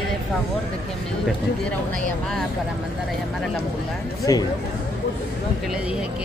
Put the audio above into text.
De favor de que me diera una llamada para mandar a llamar a la ambulancia. Sí. Porque le dije que